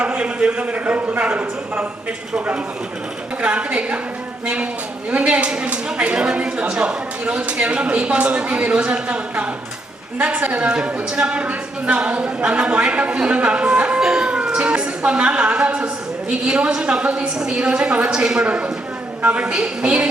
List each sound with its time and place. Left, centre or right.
0.0 s a man's voice: right
3.4 s a woman's voice: right